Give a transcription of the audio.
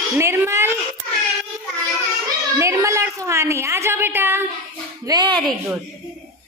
निर्मल, निर्मल और सुहानी आ जाओ बेटा। Very good.